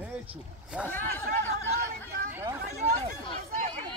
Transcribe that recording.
Neću. Ja samo molim da Josip.